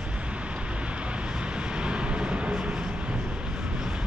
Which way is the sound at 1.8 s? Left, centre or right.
Right.